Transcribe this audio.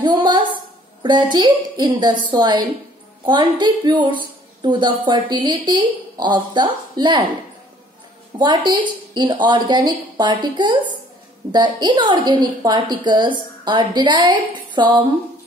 Humus present in the soil contributes to the fertility of the land. What is inorganic particles? The inorganic particles are derived from